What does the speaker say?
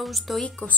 Στο 20.